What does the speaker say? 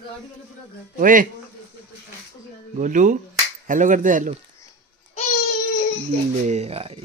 ओए गोलू हेलो कर दे, हेलो ले आई।